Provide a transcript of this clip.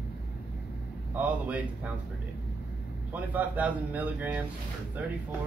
All the way to pounds per day. 25,000 milligrams per 34.